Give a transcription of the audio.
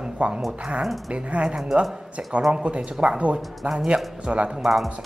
Khoảng 1 tháng đến 2 tháng nữa sẽ có ROM cụ thể cho các bạn thôi. Đa nhiệm rồi là thông báo nó sẽ.